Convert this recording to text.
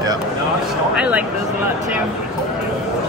Yeah. I like those a lot too.